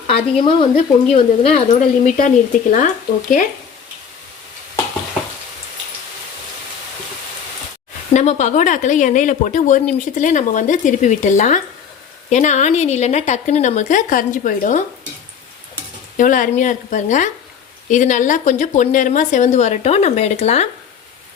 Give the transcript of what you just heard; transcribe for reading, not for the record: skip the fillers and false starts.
அதிகமாக வந்து பொங்கி வந்ததுன்னா அதோட லிமிட்டாக நிறுத்திக்கலாம். ஓகே, நம்ம பகோடாக்களை எண்ணெயில் போட்டு ஒரு நிமிஷத்துலேயே நம்ம வந்து திருப்பி விட்டுடலாம். ஏன்னா ஆனியன் இல்லைன்னா டக்குன்னு நமக்கு கரைஞ்சி போயிடும். எவ்வளோ அருமையாக இருக்குது பாருங்கள். இது நல்லா கொஞ்சம் பொன்னிறமாக செவந்து வரட்டும், நம்ம எடுக்கலாம்.